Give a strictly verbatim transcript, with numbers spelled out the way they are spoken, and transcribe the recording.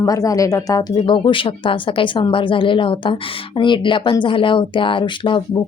सांबार झालेला होता. तुम्ही बघू शकता, असा काही सांबार झालेला होता आणि इडल्या पण झाल्या होत्या. आरुषला भूक.